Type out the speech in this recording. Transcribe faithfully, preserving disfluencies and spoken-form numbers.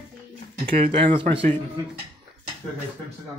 Okay, Dan, that's my seat. Okay, guys, come sit down.